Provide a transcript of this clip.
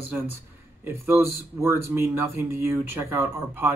If those words mean nothing to you, check out our podcast.